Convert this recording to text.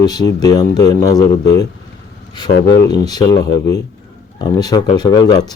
বেশি দেয়ান দে, নজর দে, সবল ইনশাল্লাহ হবে। আমি সকাল সকাল যাচ্ছি।